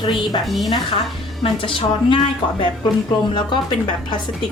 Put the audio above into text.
รีแบบนี้นะคะ มันจะช้อนง่ายกว่าแบบกลมๆ แล้วก็เป็นแบบพลาสติก